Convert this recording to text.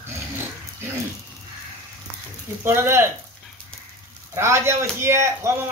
இப்பொழுது ராஜவசிய ஹோமம்.